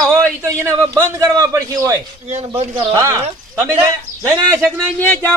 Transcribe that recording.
હોય ઈ તો એને હવે બંધ કરવા પડશે હોય. એને બંધ કરવા હા, તમે જઈને આયા શકના ને ચા.